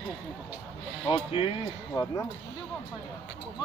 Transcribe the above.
Окей, ладно.